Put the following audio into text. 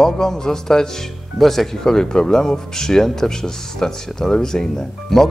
Mogą zostać bez jakichkolwiek problemów przyjęte przez stacje telewizyjne.